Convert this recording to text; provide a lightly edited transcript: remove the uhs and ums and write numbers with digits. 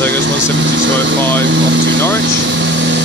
There goes 17205 off to Norwich.